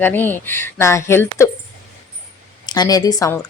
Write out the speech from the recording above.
కానీ నా హెల్త్ అనేది.